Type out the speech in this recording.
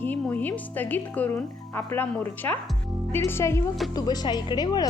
ही मोहीम स्थगित करून आपला मोर्चा आदिलशाही व कुतुबशाहीकडे वळवला.